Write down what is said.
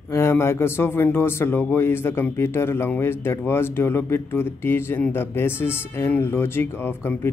Microsoft Windows logo is the computer language that was developed to teach in the basis and logic of computer.